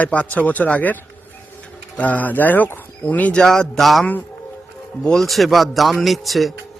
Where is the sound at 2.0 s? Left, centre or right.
Centre.